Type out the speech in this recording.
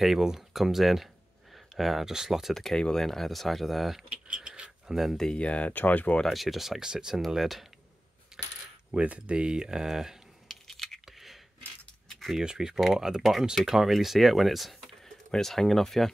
Cable comes in. I just slotted the cable in either side of there, and then the charge board actually just like sits in the lid with the USB port at the bottom, so you can't really see it when it's hanging off you.